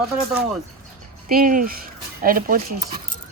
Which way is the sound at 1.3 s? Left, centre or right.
Right.